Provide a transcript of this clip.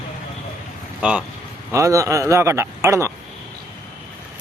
ആ ആ, ഇതാക്കണ്ട, അവിടെ.